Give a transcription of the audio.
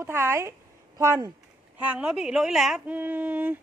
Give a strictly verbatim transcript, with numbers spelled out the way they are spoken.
Thái thuần, hàng nó bị lỗi lá.